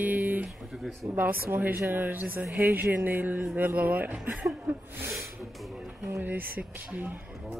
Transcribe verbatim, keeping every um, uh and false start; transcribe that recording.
Bálsamo regenerador. Vamos ver esse aqui.